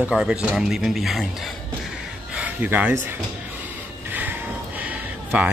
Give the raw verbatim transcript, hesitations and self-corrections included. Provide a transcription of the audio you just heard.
The garbage that I'm leaving behind. You guys, five.